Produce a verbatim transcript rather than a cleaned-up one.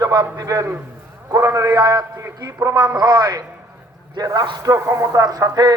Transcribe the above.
জবাব দিবেন, কোরআনের এই আয়াত থেকে কি প্রমাণ হয় যে রাষ্ট্র ক্ষমতার সাথে?